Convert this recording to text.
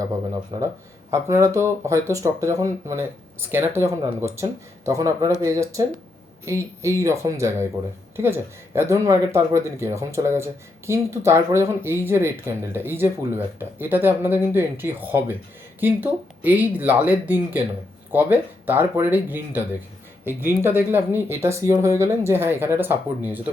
পাবেন আপনারা। আপনারা তো হয়তো স্টকটা যখন মানে স্ক্যানারটা যখন রান করছেন তখন আপনারা পেয়ে যাচ্ছেন এই এই রকম জায়গায় করে, ঠিক আছে। এবার ধরুন মার্কেট তারপরের দিন কি এরকম চলে গেছে, কিন্তু তারপরে যখন এই যে রেড ক্যান্ডেলটা, এই যে পুল ব্যাকটা, এটাতে আপনাদের কিন্তু এন্ট্রি হবে, কিন্তু এই লালের দিনকে নয়, কবে? তারপরের এই গ্রিনটা দেখে। এই গ্রিনটা দেখলে আপনি এটা শিওর হয়ে গেলেন যে হ্যাঁ, এখানে একটা সাপোর্ট নিয়েছে। তো।